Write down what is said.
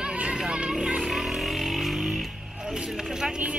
Sobrang init.